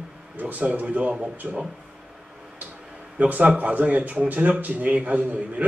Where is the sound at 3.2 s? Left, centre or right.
Right.